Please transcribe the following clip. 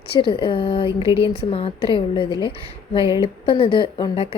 Ingredients മാത്രമേ ഉള്ളൂ ഇതിൽ. എളുപ്പം ഇത് ഉണ്ടാക്കാൻ.